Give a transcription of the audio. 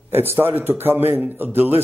It started to come in, the list.